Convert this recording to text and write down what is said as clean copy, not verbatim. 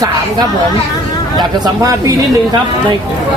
3ครับผม อยากจะสัมภาษณ์พี่นิดนึงครับใน